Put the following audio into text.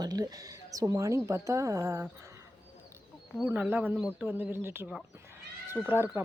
So morning பார்த்தா பூ நல்லா வந்து மொட்டு வந்து விரிஞ்சிட்ருக்கான். சூப்பராக இருக்கிறான்.